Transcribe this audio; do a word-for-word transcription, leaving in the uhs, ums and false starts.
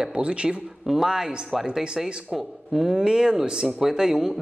É positivo, mais quarenta e seis com menos cinquenta e um.